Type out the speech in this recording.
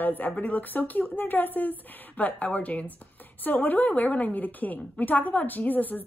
Everybody looks so cute in their dresses, but I wore jeans. So what do I wear when I meet a king? We talk about Jesus as